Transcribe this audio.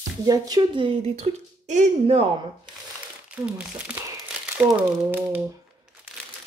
Il n'y a que des trucs énormes. Oh, ça. Oh là là.